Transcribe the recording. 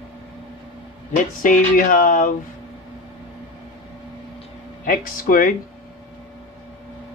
Let's say we have x squared.